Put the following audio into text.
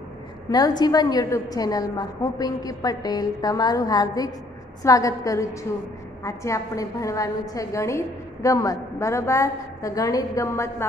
નવજીવન YouTube ચેનલમાં હું પિંકી પટેલ તમારું હાર્દિક સ્વાગત કરું છું. આજે આપણે ભણવાનું છે ગણિત ગમત, બરાબર? તો ગણિત ગમતમાં